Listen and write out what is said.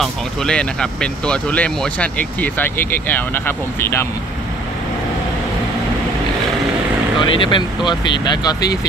ของ Thule นะครับ เป็นตัว Thule Motion XT Size XXL นะครับผมสีดำ ตัวนี้จะเป็นตัวสี Black Glossy ส